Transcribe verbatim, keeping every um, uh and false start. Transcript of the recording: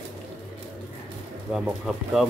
Và một hộp cơm.